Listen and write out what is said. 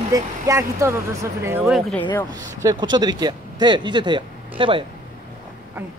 근데 약이 떨어져서 그래요. 왜 그래요? 제가 고쳐드릴게요. 돼, 이제 돼요. 해봐요. 아니.